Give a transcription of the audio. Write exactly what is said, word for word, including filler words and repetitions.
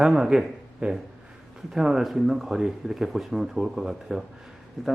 다양하게 예, 출퇴근할 수 있는 거리 이렇게 보시면 좋을 것 같아요. 일단.